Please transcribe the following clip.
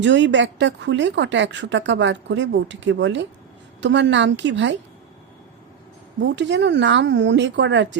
জয়ী ব্যাগটা খুলে কটা 100 টাকা বার করে বউটিকে বলে, তোমার নাম কি ভাই? বউটি যেন নাম মনে করার।